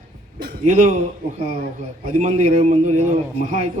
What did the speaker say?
ఏదో ఒక 10 మంది 20 మంది ఏదో మహా అయితే.